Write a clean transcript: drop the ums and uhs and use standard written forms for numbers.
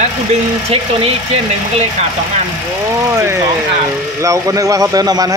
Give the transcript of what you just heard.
แล้วกูดึงเช็คตัวนี้อีกเส้นหนึ่งมันก็เลยขาดสองอัน โอ้ย 12ขาด เราก็นึกว่าเขาเติมน้ำมันให้